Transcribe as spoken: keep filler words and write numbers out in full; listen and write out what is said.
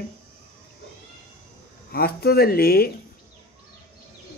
ಹಸ್ತದಲ್ಲಿ.